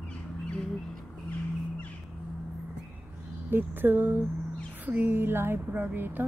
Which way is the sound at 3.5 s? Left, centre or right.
Right.